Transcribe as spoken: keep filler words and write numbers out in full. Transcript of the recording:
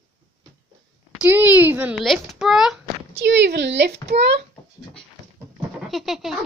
Do you even lift, bruh? Do you even lift, bruh?